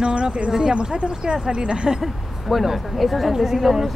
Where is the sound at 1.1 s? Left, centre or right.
Right.